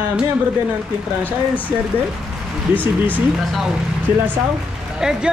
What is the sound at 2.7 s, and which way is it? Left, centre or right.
Speech, right.